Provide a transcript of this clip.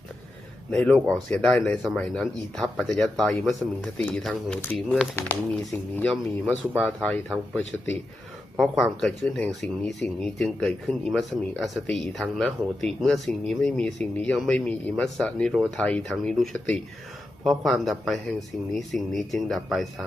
ในโลกออกเสียได้ในสมัยนั้น Idappaccayatā imasmiṃ sati idaṃ hoti. เมื่อสิ่งนี้มี สิ่งนี้ย่อมมี Massupādā idaṃ uppajjati. เพราะความเกิดขึ้นแห่งสิ่งนี้ สิ่งนี้จึงเกิดขึ้น Imasmiṃ asati idaṃ na hoti. เมื่อสิ่งนี้ไม่มี สิ่งนี้ย่อมไม่มี Imassa nirodhā idaṃ nirujjhati. เพราะความดับไปแห่งสิ่งนี้ สิ่งนี้จึงดับไป